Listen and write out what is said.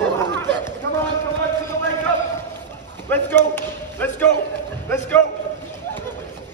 Come on, come on, keep the legs up. Let's go, let's go, let's go.